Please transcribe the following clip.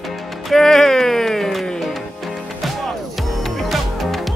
Hey!